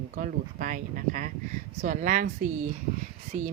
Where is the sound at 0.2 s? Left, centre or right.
Right.